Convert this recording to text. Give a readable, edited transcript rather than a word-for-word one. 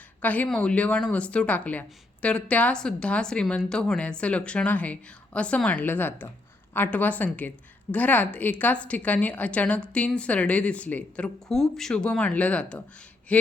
काही मौल्यवान वस्तू टाकल्या तर त्यासुद्धा श्रीमंत होण्याचं लक्षण आहे असं मानलं जातं. आठवा संकेत, घरात एकाच ठिकाणी अचानक 3 सरडे दिसले तर खूप शुभ मानलं जातं. हे.